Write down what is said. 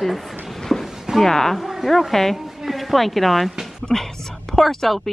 Yeah, you're okay. Put your blanket on. Poor Sophie.